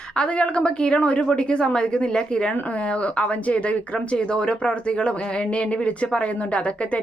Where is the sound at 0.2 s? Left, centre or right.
Left.